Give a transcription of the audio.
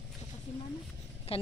Kasi mana.